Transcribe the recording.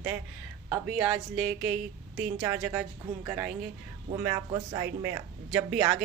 हैं। अभी आज लेके ही 3-4 जगह घूम कर आएंगे, वो मैं आपको साइड में जब भी आगे।